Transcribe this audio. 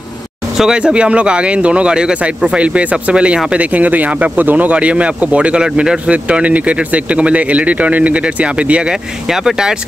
So guys अभी हम लोग आ गए इन दोनों गाड़ियों के साइड प्रोफाइल पे। सबसे पहले यहाँ पे देखेंगे तो यहाँ पे आपको दोनों गाड़ियों में आपको body colour mirror turn indicators देखने को मिले, LED turn indicators यहाँ पे दिया गया है। यहाँ पे टायर्स।